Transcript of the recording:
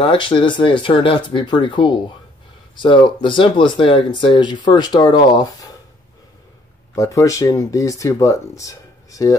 Actually, this thing has turned out to be pretty cool. So the simplest thing I can say is you first start off by pushing these two buttons. See it?